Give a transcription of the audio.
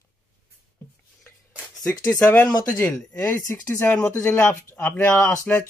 67 মতিঝিল, এই 67 মতিঝিলে আপনি আসলে।